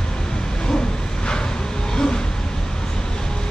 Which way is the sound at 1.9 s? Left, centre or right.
Left.